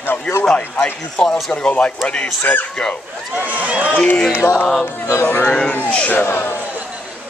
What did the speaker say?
No, you're right. You thought I was going to go like, ready, set, go. We love the Brune Show.